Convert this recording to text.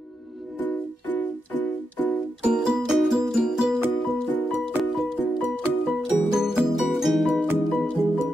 (no speech)